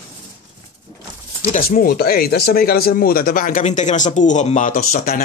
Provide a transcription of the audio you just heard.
Mitäs muuta? Ei tässä meikäläisen muuta, että vähän kävin tekemässä puuhommaa tossa tänään.